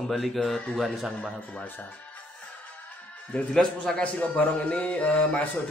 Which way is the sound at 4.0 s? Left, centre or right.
Left.